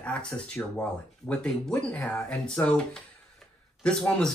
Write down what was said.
Access to your wallet. What they wouldn't have, and so this one was